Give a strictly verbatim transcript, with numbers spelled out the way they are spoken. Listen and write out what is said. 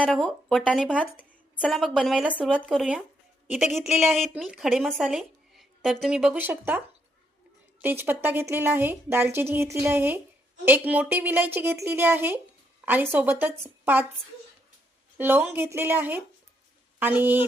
आहो वटाणे भात. चला मग बनवायला सुरुवात करूया. इथे घेतलेले आहेत मी खडे मसाले, तर तुम्ही बघू शकता तेजपत्ता घेतलेला आहे, दालचिनी घेतलेली आहे, एक मोठी विलायची घेतलेली आहे आणि सोबतच पाच लवंग घेतलेले आहेत आणि.